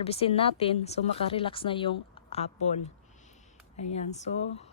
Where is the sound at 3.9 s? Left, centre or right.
Left.